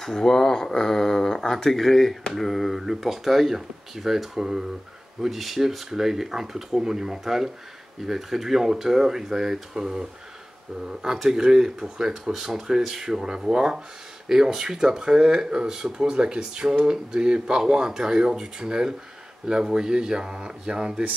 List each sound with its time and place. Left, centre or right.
0.0 s speech: centre